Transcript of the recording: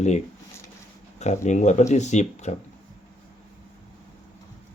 เลข ครับนี่งวดวันที่10ครับ